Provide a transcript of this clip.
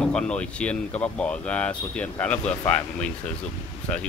Một con nồi chiên các bác bỏ ra số tiền khá là vừa phải mà mình sử dụng sở hữu.